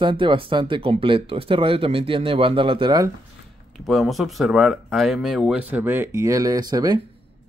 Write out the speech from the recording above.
Bastante, bastante completo. Este radio también tiene banda lateral. Aquí podemos observar AM, USB y LSB.